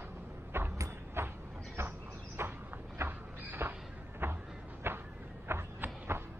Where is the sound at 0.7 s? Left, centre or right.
Right.